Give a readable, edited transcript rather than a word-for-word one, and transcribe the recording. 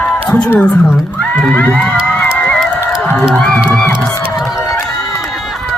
소중한 사랑 이런 곡 들려드리도록 하겠습니다.